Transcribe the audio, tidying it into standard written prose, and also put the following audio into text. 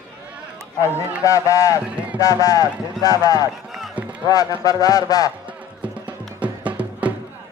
जिंदाबाद जिंदाबाद जिंदाबाद। वाह नंबरदार वाह।